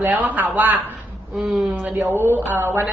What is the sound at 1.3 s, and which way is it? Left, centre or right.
A woman's voice, centre.